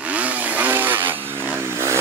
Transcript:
(no speech)